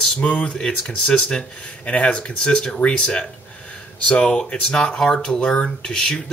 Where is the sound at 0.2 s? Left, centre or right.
Left.